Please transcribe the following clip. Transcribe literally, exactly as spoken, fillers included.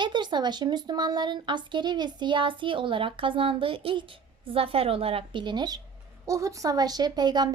Bedir Savaşı Müslümanların askeri ve siyasi olarak kazandığı ilk zafer olarak bilinir. Uhud Savaşı Peygamber